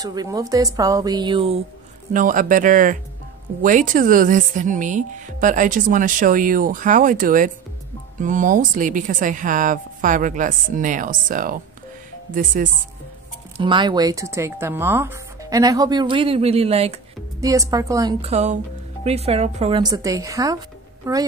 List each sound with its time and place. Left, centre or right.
0.0 s a woman's voice: centre
13.6 s speech: centre